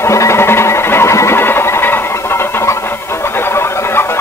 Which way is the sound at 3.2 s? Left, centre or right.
Left.